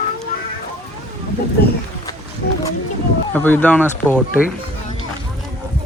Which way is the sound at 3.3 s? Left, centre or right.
Centre.